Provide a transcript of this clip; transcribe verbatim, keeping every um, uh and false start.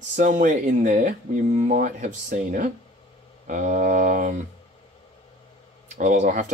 Somewhere in there, we might have seen it. Um, otherwise, I'll have to.